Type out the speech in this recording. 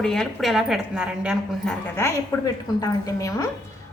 వడియాలు ఇప్పుడు ఎలా పెడుతున్నారండి అనుకుంటున్నారు కదా. ఎప్పుడు పెట్టుకుంటామంటే మేము